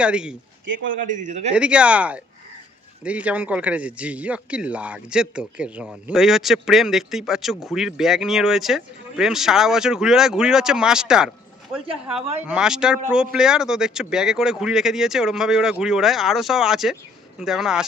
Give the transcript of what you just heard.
এদিকে। কে কল কাটিয়ে দিয়েছে তোকে? এদিকে আয়, দেখি কেমন কল কেটেছে। জি কি লাগছে তোকে রনি। এই হচ্ছে প্রেম, দেখতেই পাচ্ছ ঘুড়ির ব্যাগ নিয়ে রয়েছে। প্রেম সারা বছর ঘুড়ি ওড়ায়, ঘুড়ির হচ্ছে master, master pro player. তো দেখছো ব্যাগে করে ঘুড়ি রেখে দিয়েছে, ওরমভাবে ওরা ঘুড়ি ওড়ায়। আরও সব আছে কিন্তু এখনো।